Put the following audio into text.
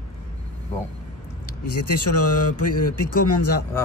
Bon. Ils étaient sur le Pico Monza.